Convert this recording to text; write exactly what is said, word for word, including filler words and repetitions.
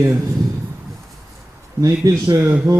Найбільше.